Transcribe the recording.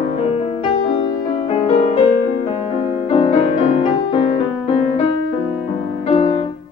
(no speech)